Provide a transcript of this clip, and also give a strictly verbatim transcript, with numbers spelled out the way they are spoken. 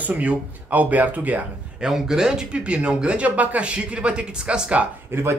Assumiu Alberto Guerra. É um grande pepino, é um grande abacaxi que ele vai ter que descascar. Ele vai